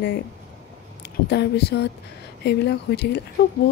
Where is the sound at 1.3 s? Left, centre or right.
Left.